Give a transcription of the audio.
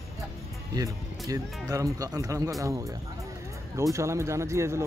ये लो, ये धर्म का काम हो गया। गौशाला में जाना चाहिए ऐसे लोग।